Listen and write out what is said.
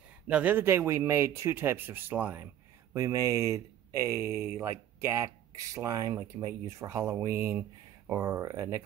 Now, the other day we made two types of slime. We made a like Gak slime like you might use for Halloween or a